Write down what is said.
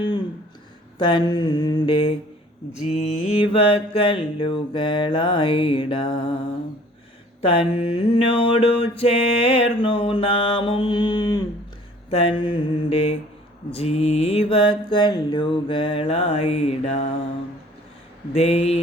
തന്റെ ജീവകല്ലുകളായിടാം. തന്നോടു ചേർന്നു നാമും തന്റെ ജീവകല്ലുകളായിടാം.